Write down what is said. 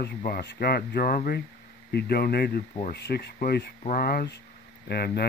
By Scott Jarvie. He donated for a sixth place prize, and that